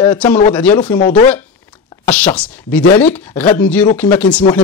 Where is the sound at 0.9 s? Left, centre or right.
Left.